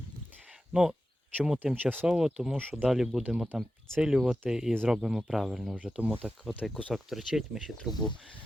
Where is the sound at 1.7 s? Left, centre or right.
Right.